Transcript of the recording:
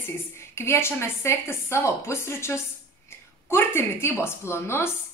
Kviečiame sekti savo pusryčius, kurti mitybos planus.